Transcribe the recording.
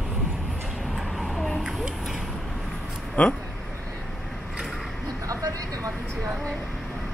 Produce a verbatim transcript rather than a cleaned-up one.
ん？なんか明るいとまた違うね。